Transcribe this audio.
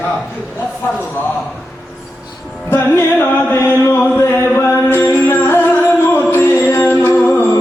ಯುದ್ಧ ಸರ್ವ. ಧನ್ಯನಾದೇನು ದೇವ ನಿನ್ನ ಮೂರ್ತಿಯನು.